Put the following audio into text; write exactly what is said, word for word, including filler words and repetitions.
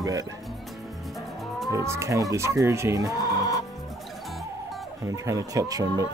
But it's kind of discouraging. I'm trying to catch them, but.